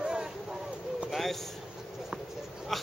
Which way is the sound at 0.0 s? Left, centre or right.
Centre.